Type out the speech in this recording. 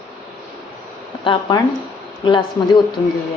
आता आपण ग्लासमध्ये ओतून घेऊया.